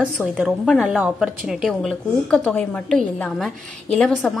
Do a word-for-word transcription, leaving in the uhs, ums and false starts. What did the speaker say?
So இது ரொம்ப நல்ல ஆப்பர்ச்சுனிட்டி. உங்களுக்கு ஊக்கத்தொகை மட்டும் இல்லாமல் இலவசமாக.